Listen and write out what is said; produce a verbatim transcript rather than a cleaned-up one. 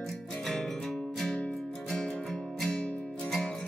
(no speech)